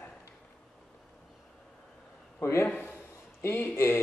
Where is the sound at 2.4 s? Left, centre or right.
Left.